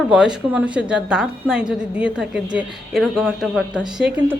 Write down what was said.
বয়স্ক মানুষের যা দাঁত নাই যদি দিয়ে থাকে যে এরকম একটা ভর্তা, সে কিন্তু।